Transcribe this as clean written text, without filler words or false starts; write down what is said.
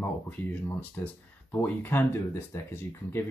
Multiple fusion monsters. But what you can do with this deck is you can give